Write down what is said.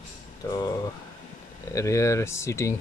तो rear seating.